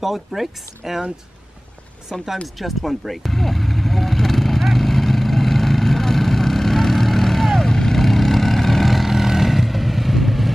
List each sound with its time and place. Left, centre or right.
0.0 s speech: centre
2.1 s speech: left
2.4 s vehicle: centre